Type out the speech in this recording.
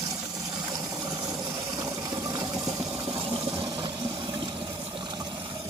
(no speech)